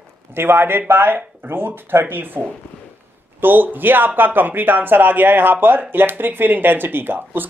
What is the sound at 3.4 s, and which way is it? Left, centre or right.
Speech, right.